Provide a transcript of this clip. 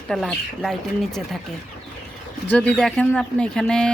একটা লাইটের নিচে থাকে। যদি দেখেন আপনি এখানে।